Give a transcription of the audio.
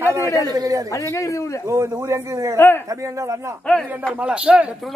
கிடையாது. அது எங்க இருக்குது ஊரு? ஓ, இந்த ஊர் எங்க இருக்கு? தமிழ் என்றால் அண்ணா, என்றால் மலை.